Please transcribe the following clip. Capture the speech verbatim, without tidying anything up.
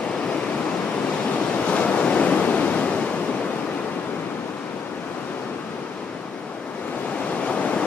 (no speech)